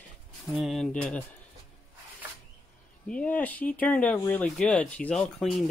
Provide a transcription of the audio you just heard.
And yeah, she turned out really good. She's all cleaned